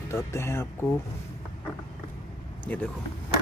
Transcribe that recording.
बताते हैं आपको, ये देखो।